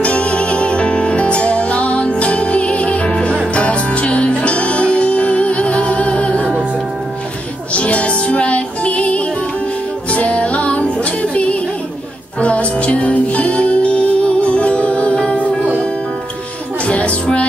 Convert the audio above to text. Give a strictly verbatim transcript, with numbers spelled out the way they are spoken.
They long to be close to you. Just like me, they long to be close to you. Just right.